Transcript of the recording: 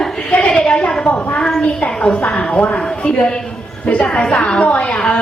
เดี๋ยวเดี๋ยวเดี๋ยวอยากจะบอกว่ามีแต่สาวๆอ่ะ เหลือแต่สาวๆ เลยอ่ะ